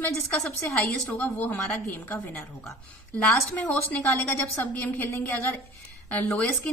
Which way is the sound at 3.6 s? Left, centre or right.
Centre.